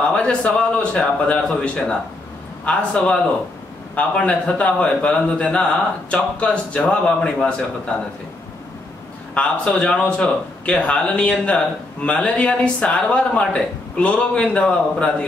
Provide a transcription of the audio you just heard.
આવા જે સવાલો છે આ પદાર્થો વિશેના, આ સવાલો આપણને થતા હોય પરંતુ તેના ચોક્કસ જવાબ આપણી પાસે હોતા નથી. આપ સૌ જાણો છો કે હાલની અંદર મેલેરિયાની સારવાર માટે ક્લોરોક્વિન દવા વપરાતી.